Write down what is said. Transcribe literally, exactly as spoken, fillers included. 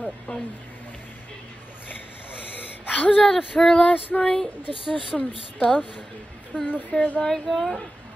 Um, I was at a fair last night. This is some stuff from the fair that I got.